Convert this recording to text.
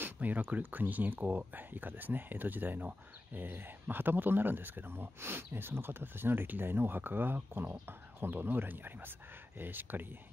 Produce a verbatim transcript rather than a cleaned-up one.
まあ、与那国公以下ですね、江戸時代の、えーまあ、旗本になるんですけども、えー、その方たちの歴代のお墓がこの本堂の裏にあります。えー、しっかり。